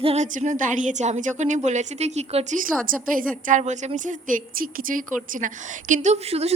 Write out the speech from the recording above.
ধরার জন্য দাঁড়িয়েছে। আমি যখনই বলেছি তুই কী করছিস, লজ্জা পেয়ে যাচ্ছে আর বলছে আমি জাস্ট দেখছি, কিছুই করছি না, কিন্তু শুধু।